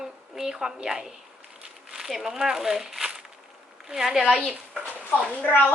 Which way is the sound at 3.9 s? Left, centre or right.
Centre.